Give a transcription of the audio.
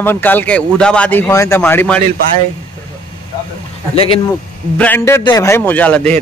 हमन कल के उदाबादी होए त माड़ी माड़ी ल पाए, लेकिन ब्रांडेड दे भाई, मोजा ला दे।